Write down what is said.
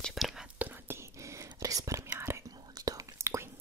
Ci permettono di risparmiare molto, quindi.